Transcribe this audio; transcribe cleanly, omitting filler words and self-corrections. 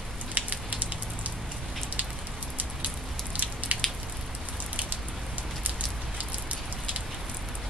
(no speech)